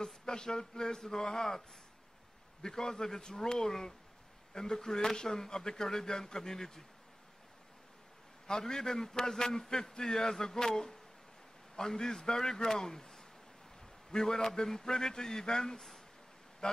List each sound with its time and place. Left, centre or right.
0.0 s speech: left
2.6 s a man's voice: left
8.5 s a man's voice: centre